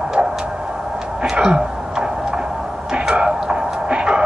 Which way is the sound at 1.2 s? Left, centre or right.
Right.